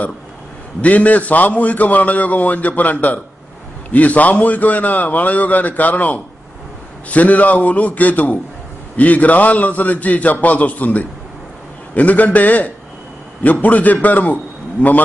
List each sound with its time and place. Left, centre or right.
0.7 s a man's voice: left